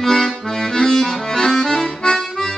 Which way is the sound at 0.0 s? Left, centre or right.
Centre.